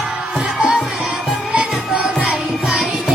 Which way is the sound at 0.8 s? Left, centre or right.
Centre.